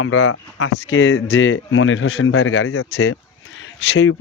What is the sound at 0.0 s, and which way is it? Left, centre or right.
Speech, left.